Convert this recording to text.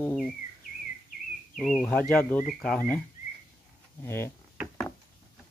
O radiador do carro, né? É.